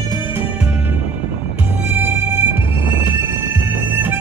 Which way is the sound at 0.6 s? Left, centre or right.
Centre.